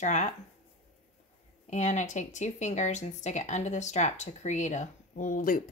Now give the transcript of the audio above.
Strap, and I take two fingers and stick it under the strap to create a loop.